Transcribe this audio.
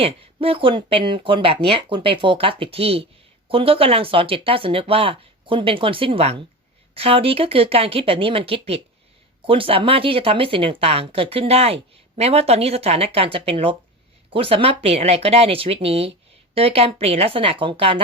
เมื่อคุณเป็นคนแบบนี้คุณไปโฟกัสผิดที่ คุณก็กำลังสอนจิตใต้สำนึกว่าคุณเป็นคนสิ้นหวัง ข่าวดีก็คือการคิดแบบนี้มันคิดผิด คุณสามารถที่จะทำให้สิ่งต่างๆ เกิดขึ้นได้ แม้ว่าตอนนี้สถานการณ์จะเป็นลบ คุณสามารถเปลี่ยนอะไรก็ได้ในชีวิตนี้ โดยการเปลี่ยนลักษณะของการ